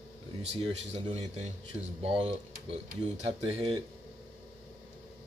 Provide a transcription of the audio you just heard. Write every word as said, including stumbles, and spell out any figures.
You see her, she's not doing anything. She was balled up, but you tap the head.